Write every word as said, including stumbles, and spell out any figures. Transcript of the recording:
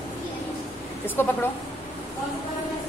इसको पकड़ो।